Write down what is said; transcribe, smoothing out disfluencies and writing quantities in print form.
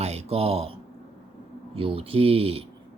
ก็ อยู่ที่